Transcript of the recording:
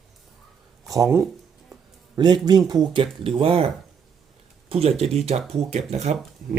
ของ เลขวิ่งภูเก็ตหรือว่า ผู้ใหญ่ใจดีจากภูเก็ตนะครับ